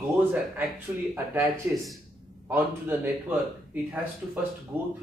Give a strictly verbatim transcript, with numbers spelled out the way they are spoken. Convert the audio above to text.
Goes and actually attaches onto the network, it has to first go through.